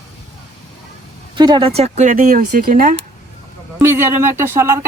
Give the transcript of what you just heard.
পিঠাটা চেক করে দিয়ে হয়েছে কিনা। আমি যেরকম একটা শলার।